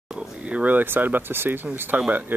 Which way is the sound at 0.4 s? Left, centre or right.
Right.